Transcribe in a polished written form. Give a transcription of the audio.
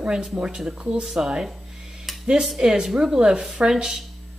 Runs more to the cool side. This is Rublev French.